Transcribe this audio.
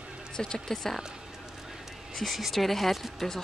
So check this out. You see straight ahead, there's a